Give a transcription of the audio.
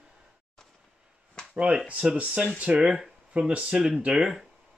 Right, so the centre from the cylinder